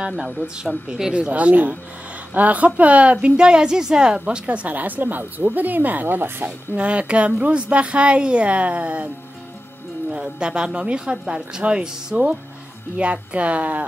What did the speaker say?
نوروزشان پیروز باشه. خب بیندای عزیز، باش که سر اصل موضوع بریم که امروز بخی در برنامه خود بر چای صبح یک.